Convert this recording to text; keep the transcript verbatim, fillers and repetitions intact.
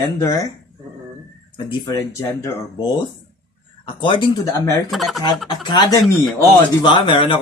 Gender, a different gender or both. According to the American Acad- Academy. Oh, di ba? Meron ako.